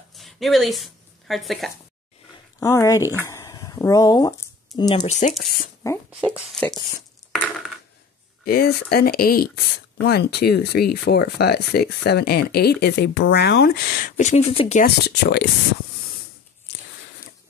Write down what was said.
New release, Hearts That Cut. Alrighty, roll number 6, right? 6, 6 is an 8. 1, 2, 3, 4, 5, 6, 7, and 8 is a brown, which means it's a guest choice.